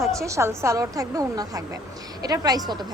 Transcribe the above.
থাকছে, সালোয়ার থাকবে, ওড়না থাকবে। এটার প্রাইস কত?